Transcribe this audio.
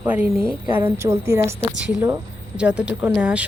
পারিনি, কারণ চলতি রাস্তা ছিল, যতটুকু নেওয়া।